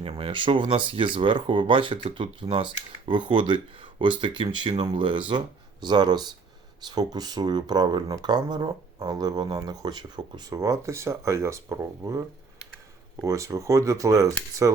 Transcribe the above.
Що в нас є зверху? Ви бачите, тут в нас виходить ось таким чином лезо. Зараз сфокусую правильно камеру, але вона не хоче фокусуватися, а я спробую. Ось, виходить лезо. Це